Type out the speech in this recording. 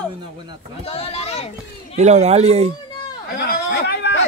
Y la Odalia.